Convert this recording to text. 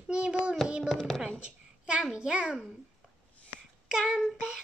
Nibble, nibble, crunch. Yum, yum. Come back.